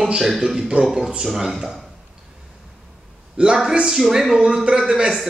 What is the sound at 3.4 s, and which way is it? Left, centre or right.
Speech, centre.